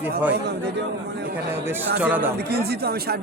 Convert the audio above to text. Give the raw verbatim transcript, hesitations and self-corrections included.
হয়। এখানে বেশ চড়া দাম। কিনছি তো আমি ষাট।